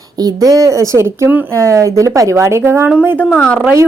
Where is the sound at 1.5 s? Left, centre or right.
Right.